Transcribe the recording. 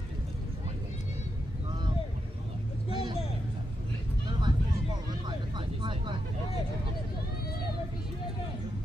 Never mind, follow, that's fine, that's fine. Go ahead, go ahead.